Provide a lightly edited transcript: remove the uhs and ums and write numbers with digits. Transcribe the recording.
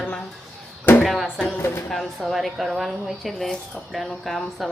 કપડાં વાસણનું બધું કામ સવારે કરવાનું હોય છે, એટલે કપડાનું કામ સવારે.